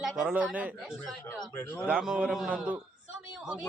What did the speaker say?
త్వరలోనే దామవరం నందు.